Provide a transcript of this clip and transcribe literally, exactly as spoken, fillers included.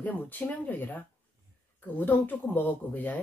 그게 뭐 치명적이라. 그 우동 조금 먹었고, 그죠?